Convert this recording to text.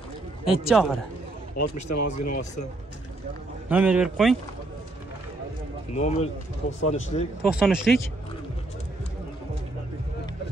Necha oxiri? 60 dan ozgina oshsa. Nomer berib qo'ying. Nomer 93lik. 93lik.